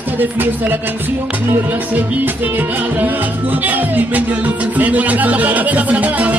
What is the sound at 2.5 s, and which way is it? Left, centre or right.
Music, right.